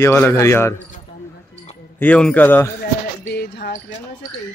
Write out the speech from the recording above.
ये वाला घर यार, ये उनका था। झांक रहे।